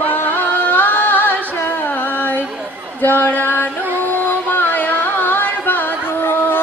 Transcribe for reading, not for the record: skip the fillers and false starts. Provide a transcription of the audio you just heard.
আশায় জড়ানো মায়ার বাঁধন।